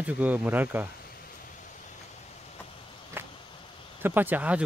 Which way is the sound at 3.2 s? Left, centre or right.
Centre.